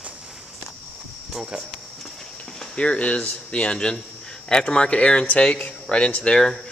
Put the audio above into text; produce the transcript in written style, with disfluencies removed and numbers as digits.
Okay, here is the engine. Aftermarket air intake right into there.